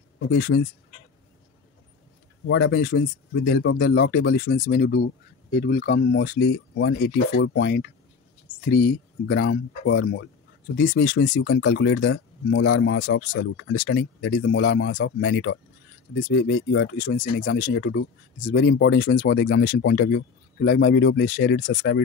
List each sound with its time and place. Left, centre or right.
0.3 s speech: left
2.4 s speech: left